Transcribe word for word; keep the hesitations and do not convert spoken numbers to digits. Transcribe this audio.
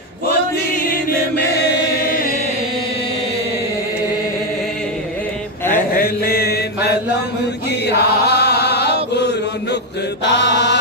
वो दीन में। अहले कलम की आबरू नुक्ता।